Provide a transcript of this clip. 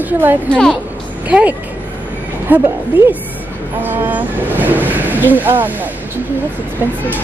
Would you like, honey? Cake. Cake. How about this? Oh no, ginger, that's expensive.